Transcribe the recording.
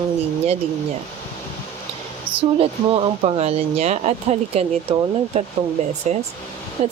Linya-linya. Sulat mo ang pangalan niya at halikan ito ng tatlong beses at